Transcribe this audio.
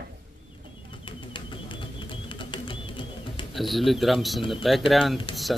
Zulu drums in the background.